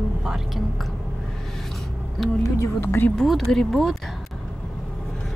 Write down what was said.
Паркинг. Ну, люди вот гребут, гребут.